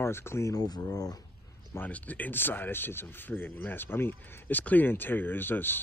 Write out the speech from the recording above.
Car's clean overall, minus the inside. That shit's a friggin' mess. But I mean, it's clean interior. It's just